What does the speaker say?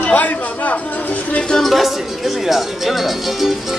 ¡Ay, mamá! ¿Qué haces? ¿Qué mira? ¿Qué mira?